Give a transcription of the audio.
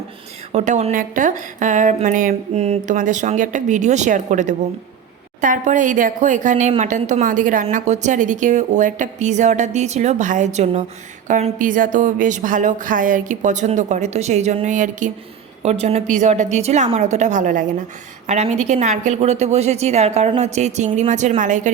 ওটা অন্য একটা মানে তোমাদের সঙ্গে একটা ভিডিও শেয়ার করে দেবো। তারপরে এই দেখো এখানে মাটন তো মা ওদিকে রান্না করছে, আর এদিকে ও একটা পিৎজা অর্ডার দিয়েছিল ভাইয়ের জন্য, কারণ পিৎজা তো বেশ ভালো খায় আর কি, পছন্দ করে, তো সেই জন্যই আর কি ওর জন্য পিৎজা অর্ডার দিয়েছিল। আমার অতটা ভালো লাগে না। আর আমি এদিকে নারকেল কুড়োতে বসেছি, তার কারণ হচ্ছে এই চিংড়ি মাছের মালাইকারি।